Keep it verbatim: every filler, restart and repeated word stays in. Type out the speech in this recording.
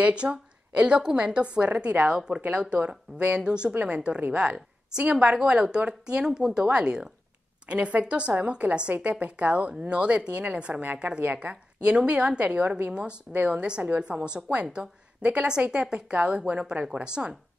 De hecho, el documento fue retirado porque el autor vende un suplemento rival. Sin embargo, el autor tiene un punto válido. En efecto, sabemos que el aceite de pescado no detiene la enfermedad cardíaca y en un video anterior vimos de dónde salió el famoso cuento de que el aceite de pescado es bueno para el corazón.